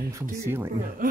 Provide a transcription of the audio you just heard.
From the ceiling.